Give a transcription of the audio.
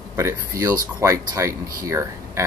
But it feels quite tight in here.